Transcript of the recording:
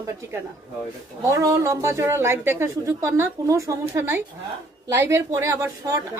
ঠিকানা। বড় লম্বা চড়া লাইভ দেখার সুযোগ পান না, কোনো সমস্যা নাই। লাইভের পরে আবার শর্ট।